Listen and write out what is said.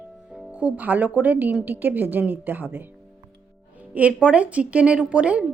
খুব ভালো করে ডিমটিকে ভেজে নিতে হবে। এরপরে চিকেনের উপরে